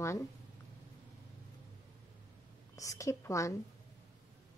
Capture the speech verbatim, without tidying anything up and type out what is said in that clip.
One, skip one.